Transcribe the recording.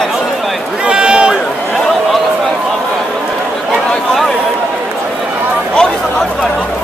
Nu komt de mooie. Oh, die staat.